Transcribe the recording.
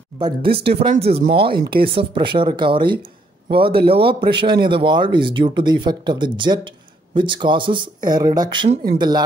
But this difference is more in case of pressure recovery, where the lower pressure near the valve is due to the effect of the jet, which causes a reduction in the